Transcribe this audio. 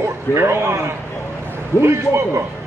Carolina. Please welcome.